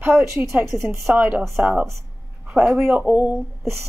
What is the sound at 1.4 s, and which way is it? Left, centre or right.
A woman's voice, centre.